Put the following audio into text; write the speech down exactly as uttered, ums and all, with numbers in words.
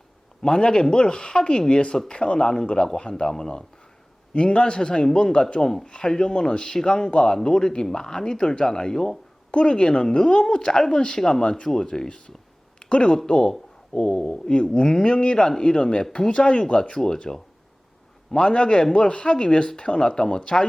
만약에 뭘 하기 위해서 태어나는 거라고 한다면은 인간 세상에 뭔가 좀 하려면은 시간과 노력이 많이 들잖아요. 그러기에는 너무 짧은 시간만 주어져 있어. 그리고 또, 어, 이 운명이란 이름의 부자유가 주어져. 만약에 뭘 하기 위해서 태어났다면 자유